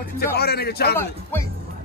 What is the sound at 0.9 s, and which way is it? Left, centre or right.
Speech, centre.